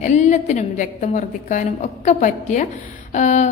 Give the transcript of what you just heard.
എല്ലാത്തിനും രക്തം വർദ്ധിക്കാനും ഒക്കെ പറ്റിയ.